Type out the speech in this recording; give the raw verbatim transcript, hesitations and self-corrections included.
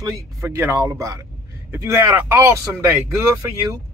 Sleep, forget all about it. If you had an awesome day, good for you.